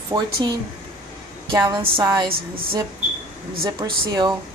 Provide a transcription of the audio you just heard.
14-gallon size zipper seal.